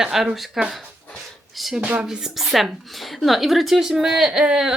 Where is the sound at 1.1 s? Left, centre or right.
Centre.